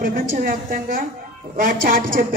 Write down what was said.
ప్రపంచవ్యాప్తంగా వారు చాటి చెప్పారు.